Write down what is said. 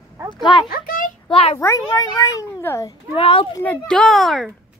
Okay. Like, ring, ring, ring. You open the door.